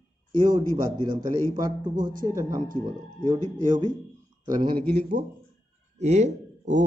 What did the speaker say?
AOD বাদ দিলাম, তাহলে এই পার্টটুকু হচ্ছে, এটার নাম কি বলো? AOD, AOB. তাহলে আমি এখানে কি লিখবো? এ ও।